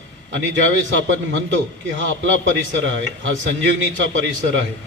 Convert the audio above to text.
आणि ज्यावेळेस आपण म्हणतो की हा आपला परिसर आहे, हा संजीवनीचा परिसर आहे.